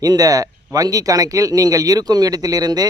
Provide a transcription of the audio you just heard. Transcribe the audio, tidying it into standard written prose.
இந்த வங்கி கணக்கில் நீங்கள் இருக்கும் இடத்திலிருந்தே.